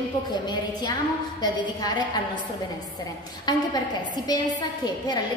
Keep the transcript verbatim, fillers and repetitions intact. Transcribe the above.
Che meritiamo da dedicare al nostro benessere, anche perché si pensa che per allenarsi